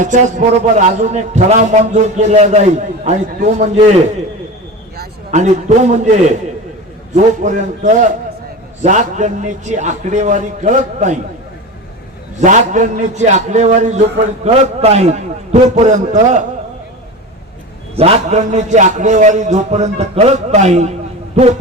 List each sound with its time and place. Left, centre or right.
0.0 s a man's voice: right
4.9 s a man's voice: right
12.4 s a man's voice: right
17.9 s a man's voice: right